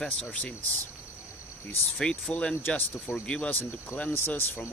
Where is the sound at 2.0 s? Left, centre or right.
Centre.